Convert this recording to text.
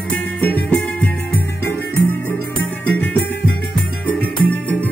(no speech)